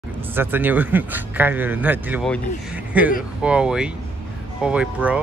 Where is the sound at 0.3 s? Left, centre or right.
Centre.